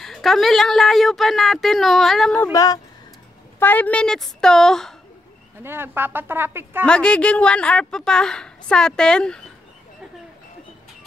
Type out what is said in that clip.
Camille, ang layo pa natin, oh. Alam mo ba? 5 minutes to. Ano, nagpapatraffic ka. Magiging 1 hour pa sa atin.